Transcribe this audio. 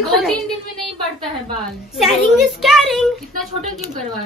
2-3 दिन में नहीं बढ़ता है बाल। Sharing is caring. इतना छोटा क्यों करवा?